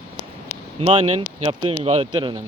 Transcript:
Manen yaptığım ibadetler önemli.